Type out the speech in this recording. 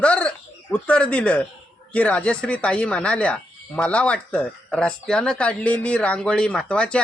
उत्तर दिलं की राजश्री ताई म्हणाल्या, मला वाटतं रस्त्यानं काढलेली रांगोळी महत्त्वाची.